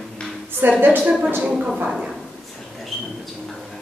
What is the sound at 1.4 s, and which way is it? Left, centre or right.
Speech, centre.